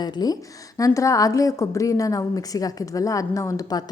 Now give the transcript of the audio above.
ಇರಲಿ. ನಂತರ ಆಗಲೇ ಕೊಬ್ಬರಿನ ನಾವು ಮಿಕ್ಸಿಗೆ ಹಾಕಿದ್ವಲ್ಲ, ಅದನ್ನ ಒಂದು ಪಾತ್ರೆ.